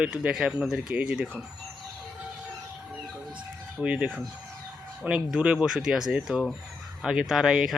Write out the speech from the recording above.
একটু দেখাই আপনাদেরকে, এই যে দেখুন, ওই যে দেখুন, অনেক দূরে বসতি আছে। তো আগে তারাই এখানে।